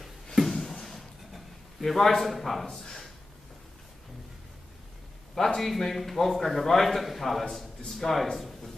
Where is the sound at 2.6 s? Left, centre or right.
Centre.